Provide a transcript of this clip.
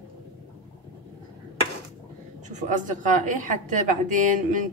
شوفوا أصدقائي، حتى بعدين من.